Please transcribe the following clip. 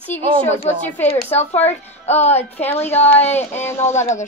TV shows, what's your favorite? South Park, Family Guy, and all that other